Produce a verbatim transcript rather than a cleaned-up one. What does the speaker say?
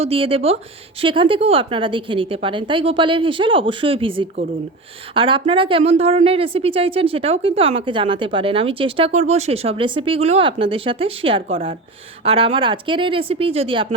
দিয়ে দেব, সেখান থেকেও আপনারা দেখে নিতে পারেন। তাই গোপালের হেসেল অবশ্যই ভিজিট করুন। আর আপনারা কেমন ধরনের রেসিপি চাইছেন সেটাও কিন্তু আমাকে জানাতে পারেন, আমি চেষ্টা করব সেসব রেসিপিগুলো আপনাদের সাথে শেয়ার করার। আর আমার আজকের এই রেসিপি যদি আপনার